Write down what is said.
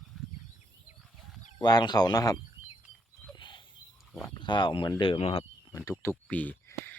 หว่านข้าวเนาะครับ หว่านข้าวเหมือนเดิมนะครับ เหมือนทุกๆปี